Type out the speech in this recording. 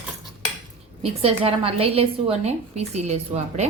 Mixer જારમાં લઈ લેશું અને પીસી લેશું આપણે.